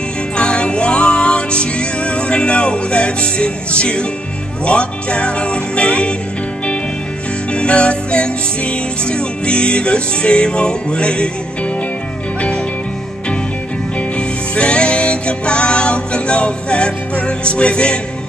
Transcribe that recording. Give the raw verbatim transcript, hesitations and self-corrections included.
I want you to know that since you walked out on me, nothing seems to be the same old way. Think about the love that burns within.